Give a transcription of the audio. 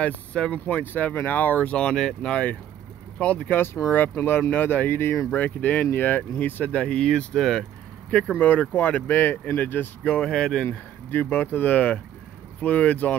Has 7.7 hours on it, and I called the customer up and let him know that he didn't even break it in yet, and he said that he used the kicker motor quite a bit and to just go ahead and do both of the fluids on.